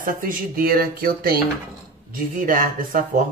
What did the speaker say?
Essa frigideira que eu tenho de virar dessa forma.